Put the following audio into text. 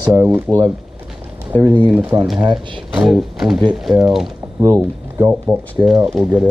So we'll have everything in the front hatch. We'll get our little gulp box out. We'll get